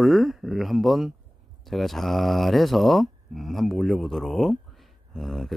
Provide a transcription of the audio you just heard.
한번 제가 잘해서 한번 올려보도록.